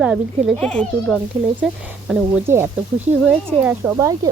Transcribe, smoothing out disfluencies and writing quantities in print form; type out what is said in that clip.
আবির খেলেছে, প্রচুর রং খেলেছে, মানে ও যে এত খুশি হয়েছে। আর সবাইকে।